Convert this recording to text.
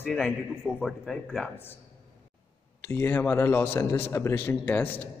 390 to 445 grams. तो ये है हमारा Los Angeles aberration test.